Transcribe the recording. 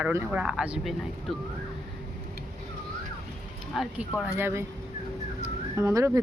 কারণে ওরা আসবে না একটু। আর কি করা যাবে, আমাদেরও।